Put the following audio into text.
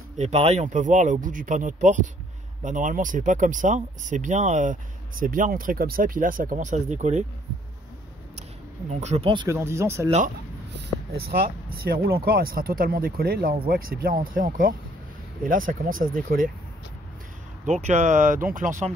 Et pareil, on peut voir là au bout du panneau de porte, bah normalement c'est pas comme ça, c'est bien rentré comme ça, et puis là ça commence à se décoller. Donc je pense que dans 10 ans, celle-là, elle sera, si elle roule encore, elle sera totalement décollée. Là on voit que c'est bien rentré encore, et là ça commence à se décoller. Donc l'ensemble